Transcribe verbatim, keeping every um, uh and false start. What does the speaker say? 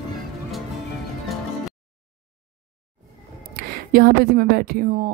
यहाँ पे जी मैं बैठी हूँ।